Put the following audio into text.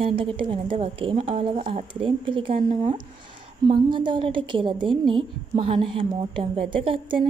Channel එකට වෙනද වගේම ඔයාලව ආදරෙන් පිළිගන්නවා. මං අද ඔයාලට කියලා දෙන්නේ මහන හැමෝටම වැදගත් වෙන.